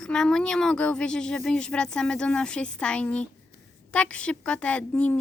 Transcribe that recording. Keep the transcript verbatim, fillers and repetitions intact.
Mamo, nie mogę uwierzyć, że my już wracamy do naszej stajni. Tak szybko te dni.